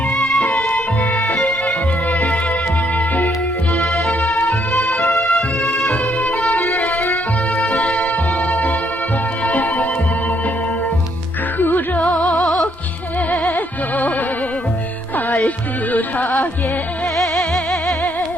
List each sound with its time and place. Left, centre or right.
0.2 s music: left
3.8 s music: left
7.6 s music: left
12.0 s music: centre
15.4 s music: left
17.3 s music: centre